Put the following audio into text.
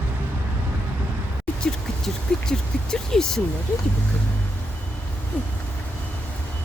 Kıçır kıçır kıçır kıçır yesinler. Hadi bakalım.